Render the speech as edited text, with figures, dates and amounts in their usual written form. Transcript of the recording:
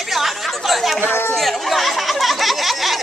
Yeah, we going.